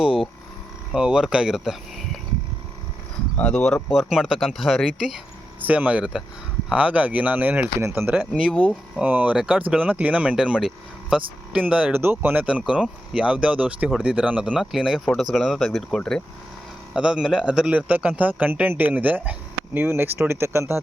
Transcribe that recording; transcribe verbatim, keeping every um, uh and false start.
Work ಆಗಿರುತ್ತೆ. ಅದು work work ಮಾಡ್ತಕ್ಕಂತಹ ರೀತಿ ಸೇಮ್ ಆಗಿರುತ್ತೆ. ಹಾಗಾಗಿ ನಾನು ಏನು ಹೇಳ್ತೀನಿ ಅಂತಂದರೆ, ನೀವು ರೆಕಾರ್ಡ್ಸ್ಗಳನ್ನು ಕ್ಲೀನಾಗಿ ಮೇಂಟೈನ್ ಮಾಡಿ. ಫಸ್ಟಿಂದ ಹಿಡಿದು ಕೊನೆ ತನಕನೂ ಯಾವ್ದ್ಯಾವ್ದು ಔಷಧಿ ಹೊಡೆದಿದ್ದೀರ ಅನ್ನೋದನ್ನು ಕ್ಲೀನಾಗಿ ಫೋಟೋಸ್ಗಳನ್ನು ತೆಗೆದಿಟ್ಕೊಳ್ರಿ. ಅದಾದಮೇಲೆ ಅದರಲ್ಲಿರ್ತಕ್ಕಂಥ ಕಂಟೆಂಟ್ ಏನಿದೆ, ನೀವು ನೆಕ್ಸ್ಟ್ ಹೊಡಿತಕ್ಕಂತಹ.